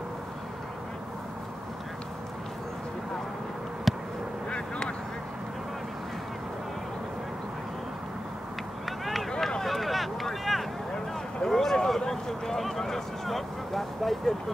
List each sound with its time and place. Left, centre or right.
3.9 s duck: centre
4.5 s quack: left
8.8 s run: centre
9.6 s a sound: centre
11.4 s a sound: centre
12.0 s speech: centre